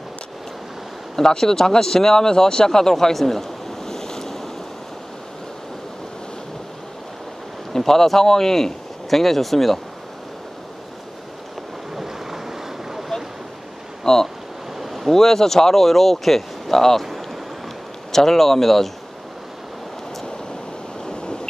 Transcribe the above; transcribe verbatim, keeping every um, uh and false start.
낚시도 잠깐씩 진행하면서 시작하도록 하겠습니다. 지금 바다 상황이 굉장히 좋습니다. 어, 우에서 좌로 이렇게 딱 잘 흘러갑니다. 아주.